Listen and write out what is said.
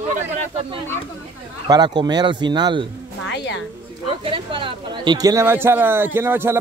Para comer. Para comer al final. Vaya. ¿Y quién le va a echar la